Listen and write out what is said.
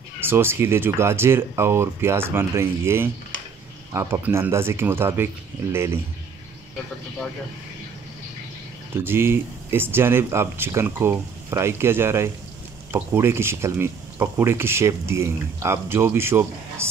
Sauce के लिए जो गाजर और प्याज बन रहे हैं ये आप अपने अंदाजे के मुताबिक ले लें। तो जी इस जानिब अब चिकन को फ्राई किया जा रहा है पकौड़े की शक्ल में, पकौड़े की शेप दिए हैं। आप जो भी